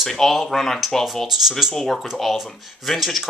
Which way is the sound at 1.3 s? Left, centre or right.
Centre.